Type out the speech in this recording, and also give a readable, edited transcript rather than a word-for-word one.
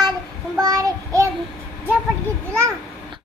बार एक झपट घेतला.